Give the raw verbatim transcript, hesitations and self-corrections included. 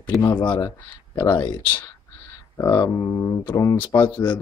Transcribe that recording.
Primăvară era aici. Într-un spațiu de